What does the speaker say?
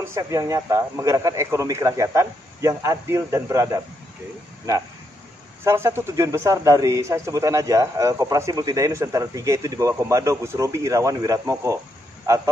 Konsep yang nyata menggerakkan ekonomi kerakyatan yang adil dan beradab. Nah, salah satu tujuan besar dari, saya sebutkan aja, Koperasi Multidaya Nusantara 3 itu di bawah komando Gus Robi Irawan Wiratmoko atau